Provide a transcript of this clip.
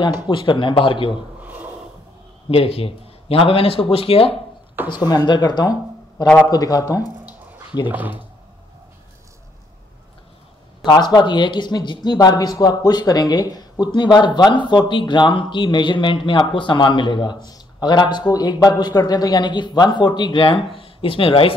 यहाँ पे पुश करना है बाहर की ओर। ये देखिए यहाँ पे मैंने इसको पुश किया है, इसको मैं अंदर करता हूँ और अब आपको दिखाता हूँ। ये देखिए, खास बात यह है कि इसमें जितनी बार भी इसको आप पुश करेंगे उतनी बार 140 ग्राम की मेजरमेंट में आपको सामान मिलेगा। अगर आप इसको एक बार पुश करते हैं तो यानी कि 140 ग्राम इसमें राइस।